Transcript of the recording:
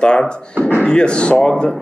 E a SOD.